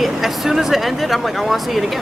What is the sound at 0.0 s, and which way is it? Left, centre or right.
Speech, centre.